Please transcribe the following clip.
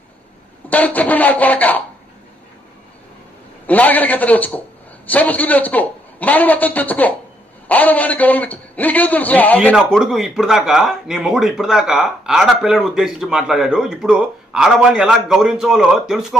దరిద్రపు నా కొడక, నాగరికత నేర్చుకో, సంస్కృతి నేర్చుకో, మానవత్వం తెచ్చుకో, ఆడవారిని గౌరవించు. నీకేం తెలుసు? ఈ నా కొడుకు ఇప్పుడు దాకా, నీ మొగుడు ఇప్పుడు దాకా ఆడపిల్లను ఉద్దేశించి మాట్లాడాడు. ఇప్పుడు ఆడవాళ్ళని ఎలా గౌరవించాలో తెలుసుకో.